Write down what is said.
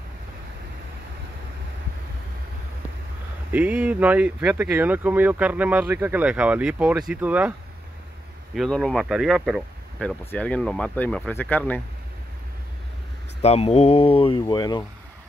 Y no hay, fíjate que yo no he comido carne más rica que la de jabalí, pobrecito, ¿verdad? Yo no lo mataría, pero pues si alguien lo mata y me ofrece carne. Está muy bueno.